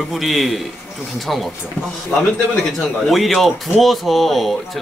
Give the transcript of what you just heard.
얼굴이 좀 괜찮은 것 같아요. 라면 때문에 괜찮은 거 아니야? 오히려 부어서 제가.